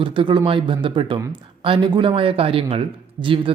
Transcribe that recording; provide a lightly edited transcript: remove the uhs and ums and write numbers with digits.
സുഹൃത്തുക്കളുമായി ബന്ധപ്പെട്ടും അനുകൂലമായ കാര്യങ്ങൾ ജീവിതത്തിൽ.